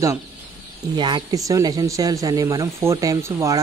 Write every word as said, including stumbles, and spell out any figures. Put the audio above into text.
ఈ active seven essentials అనేవి మనం ఫోర్ టైమ్స్ వాడాలి.